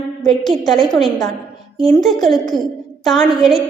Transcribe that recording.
வெட்கி தலை குனிந்தான். இந்துக்களுக்கு தான்.